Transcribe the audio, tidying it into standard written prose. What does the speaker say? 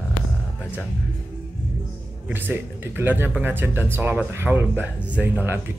Baca. Gresik, digelarnya pengajian dan sholawat haul Mbah Zainal Abidin.